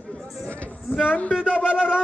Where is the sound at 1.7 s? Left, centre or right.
Right.